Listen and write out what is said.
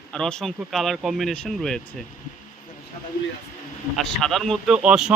আর অসংখ্য colour combination রয়েছে। আর সাদার মধ্যে অসংখ্য।